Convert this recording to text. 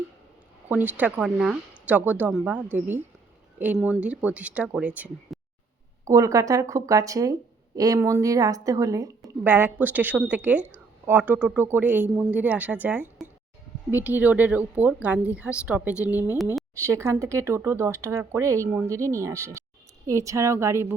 কনিষ্ঠা কন্যা জগদম্বা দেবী এই মন্দির প্রতিষ্ঠা করেছেন। কলকাতার খুব কাছেই এই মন্দিরে আসতে হলে ব্যারাকপুর স্টেশন থেকে অটো টোটো করে এই মন্দিরে আসা যায়। বিটি রোডের উপর গান্ধীঘাট স্টপেজে নেমে সেখান থেকে টোটো 10 টাকা করে এই মন্দিরে নিয়ে আসে। এছাড়াও গাড়ি।